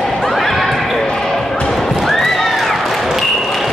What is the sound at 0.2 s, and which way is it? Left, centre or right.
Basketball bounce, centre.